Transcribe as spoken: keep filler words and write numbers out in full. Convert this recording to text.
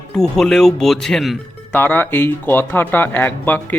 একটু হলেও বোঝেন, তারা এই কথাটা এক বাক্যে।